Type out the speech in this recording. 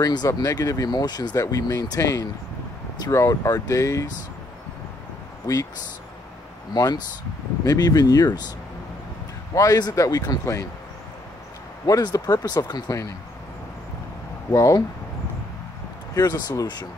Brings up negative emotions that we maintain throughout our days, weeks, months, maybe even years. Why is it that we complain? What is the purpose of complaining? Well, here's a solution.